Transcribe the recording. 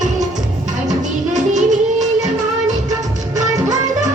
ಭಟ್ಟಿಗರಿ ನೀಲಮಾಣಿಕ ಮಠದ.